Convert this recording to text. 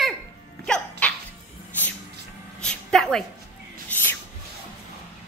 Go out. That way.